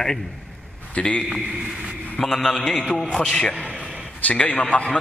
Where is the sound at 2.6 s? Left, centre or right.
Left.